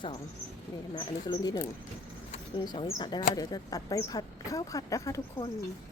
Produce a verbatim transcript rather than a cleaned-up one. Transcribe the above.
สองนี่เห็นไหมอันนี้คือรุ่นที่หนึ่ง รุ่นที่สองที่ตัดได้แล้วเดี๋ยวจะตัดไปผัดข้าวผัดนะคะทุกคน